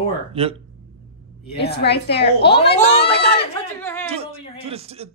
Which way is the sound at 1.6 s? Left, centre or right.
Left.